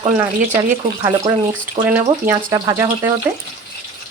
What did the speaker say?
এখন নাড়িয়ে চাড়িয়ে খুব ভালো করে মিক্সড করে নেব পেঁয়াজটা ভাজা হতে হতে।